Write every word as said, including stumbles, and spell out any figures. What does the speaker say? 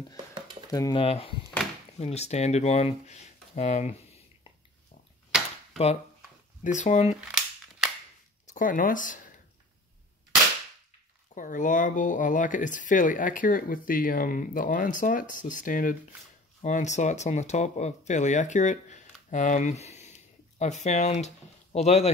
than, uh, than your standard one. Um, but this one, it's quite nice, quite reliable. I like it. It's fairly accurate with the, um, the iron sights. The standard iron sights on the top are fairly accurate. Um, I've found, although they